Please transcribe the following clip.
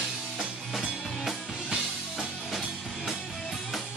(no speech)